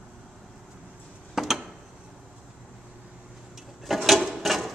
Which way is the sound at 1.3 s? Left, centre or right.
Centre.